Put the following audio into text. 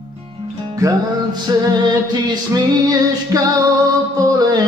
Kad se ti smiješ kao pole.